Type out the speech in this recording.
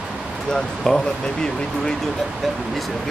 Yeah, Oh. Maybe redo that release a bit.